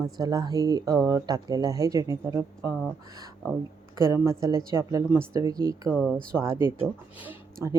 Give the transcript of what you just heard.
मसालाही टाकलेला आहे, जेणेकरून गरम मसाल्याची आपल्याला मस्तपैकी एक स्वाद येतो. आणि.